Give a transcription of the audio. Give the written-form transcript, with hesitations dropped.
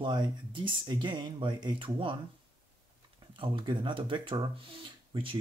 Apply this again by A21, I will get another vector which